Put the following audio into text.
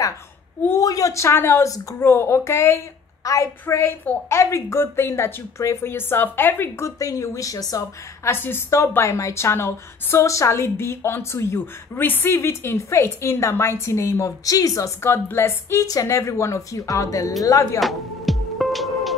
All your channels grow, okay? I pray for every good thing that you pray for yourself, every good thing you wish yourself. As you stop by my channel, so shall it be unto you. Receive it in faith in the mighty name of Jesus. God bless each and every one of you out there. Love y'all.